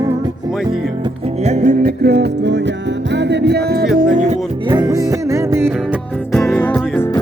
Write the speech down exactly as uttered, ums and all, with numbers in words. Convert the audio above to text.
В могиле. Якби не кров твоя, а де б я Ответ на него он якби не ти, Нигде.